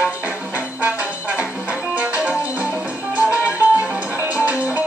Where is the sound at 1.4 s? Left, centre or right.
Right.